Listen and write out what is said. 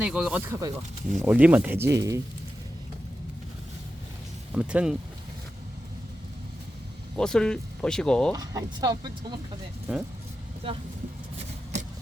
이거 어떡할 거야 이거? 올리면 되지. 아무튼 꽃을 보시고. 아, 참 도망가네. 응? 자.